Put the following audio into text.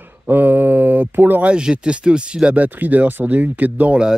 Pour le reste, j'ai testé aussi la batterie. D'ailleurs, c'en est une qui est dedans là.